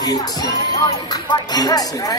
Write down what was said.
Get sick. Get sick.